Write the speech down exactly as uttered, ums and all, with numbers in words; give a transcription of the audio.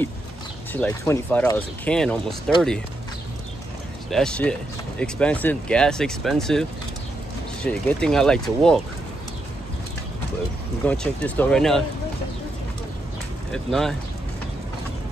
Shit, like twenty-five dollars a can, almost thirty. That shit expensive, gas expensive. Shit, good thing I like to walk. But we're gonna check this store right now. If not,